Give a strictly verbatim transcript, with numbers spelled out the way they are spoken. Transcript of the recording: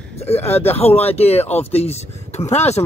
Uh, the whole idea of these comparison